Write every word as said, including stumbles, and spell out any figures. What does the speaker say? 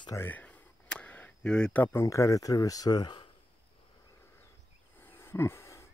Asta e. E o etapă în care trebuie să... Hmm.